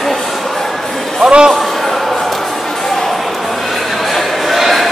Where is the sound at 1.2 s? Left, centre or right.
Right.